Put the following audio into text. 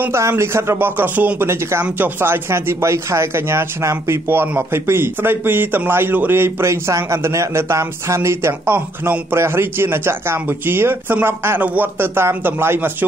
តាមលិខិតរបស់ក្រសួងពាណិជ្ជកម្មចុះផ្សាយថ្ងៃទី3ខែកញ្ញាឆ្នាំ2022ស្ដីពីតម្លៃលក់រាយប្រេងសាំងឥន្ធនៈនៅតាមស្ថានីយ៍ទាំងអស់ក្នុងព្រះរាជាណាចក្រកម្ពុជាសម្រាប់អនុវត្តទៅតាមតម្លៃមធ្យ